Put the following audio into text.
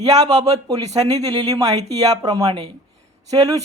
याबाबत पोलिसांनी दिलेली माहिती याप्रमाणे. सेलू.